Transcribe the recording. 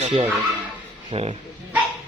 হবে। হ্যাঁ।